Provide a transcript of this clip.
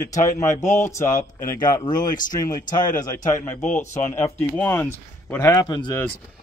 To tighten my bolts up, and it got really extremely tight as I tightened my bolts. So on FD1s, what happens is